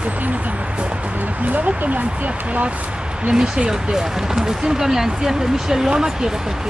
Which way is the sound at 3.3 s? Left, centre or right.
Right.